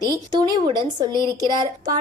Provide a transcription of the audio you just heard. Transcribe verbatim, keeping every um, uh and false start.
துணிவுடன் சொல்லியிருக்கிறார்.